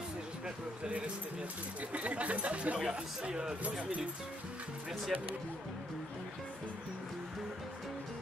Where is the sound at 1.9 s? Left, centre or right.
Right.